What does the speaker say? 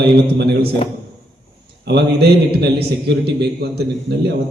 50 ಮನೆಗಳು ಸೇರ್ಕೊಂಡು. ಅವಾಗ ಇದೇ ನಿಟ್ಟಿನಲ್ಲಿ ಸೆಕ್ಯೂರಿಟಿ ಬೇಕು ಅಂತ ನಿಟ್ಟಿನಲ್ಲಿ ಅವತ್ತು.